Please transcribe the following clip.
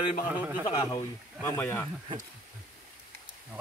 Rin makasuot sa kahoy. Mamaya.